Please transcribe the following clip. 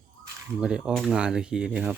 ไม่ได้ออกงานสักทีเลยครับ